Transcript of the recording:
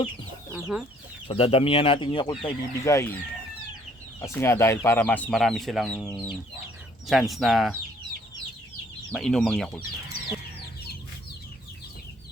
Aha. So dadamihan natin yung Yakult na ibibigay. Kasi nga dahil para mas marami silang chance na mainom ang Yakult.